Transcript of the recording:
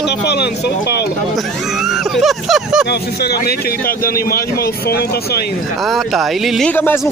Tá falando, São Paulo. Não, sinceramente, ele tá dando imagem, mas o som não tá saindo. Ah, tá. Ele liga, mas não